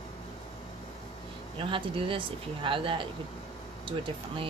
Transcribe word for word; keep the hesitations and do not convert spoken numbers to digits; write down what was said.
You don't have to do this if you have that. You could do it differently.